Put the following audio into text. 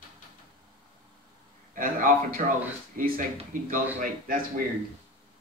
That's Alpha Charles. He's like, he goes like, that's weird.